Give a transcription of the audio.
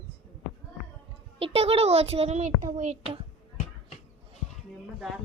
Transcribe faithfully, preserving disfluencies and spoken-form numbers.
ఇట్ట కూడా పోవచ్చు కదా, ఇట్ట పోయి ఇట్ట. మీ అమ్మ దారి.